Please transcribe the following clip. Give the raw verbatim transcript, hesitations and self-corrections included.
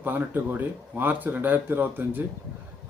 பதினெட்டு கோடி. மார்ச் ரெண்டாயிரத்தி இருபத்தஞ்சி.